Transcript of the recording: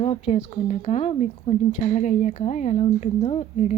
Of చేసుకున్నాక మీకు కొంచెం చల్లగా అయ్యాక ఎలా ఉంటుందో వీడియో.